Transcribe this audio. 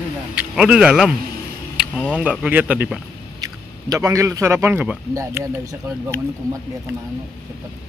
Oh, di dalam. Oh, nggak kelihatan tadi, Pak. Nggak panggil sarapan nggak, Pak? Enggak, dia nggak bisa kalau dibangun kumat dia kena anu cepat.